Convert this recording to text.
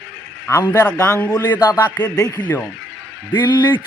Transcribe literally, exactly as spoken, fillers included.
আমাদের গাঙ্গুলি দাদাকে দেখলাম দিল্লি।